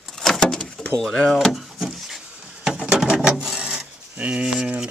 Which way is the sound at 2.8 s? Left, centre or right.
Centre.